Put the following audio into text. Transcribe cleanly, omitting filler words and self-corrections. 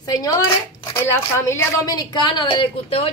Señores, en la familia dominicana, desde que usted oye